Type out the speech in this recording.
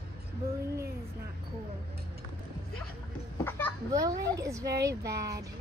Bullying is not cool. Bullying is very bad.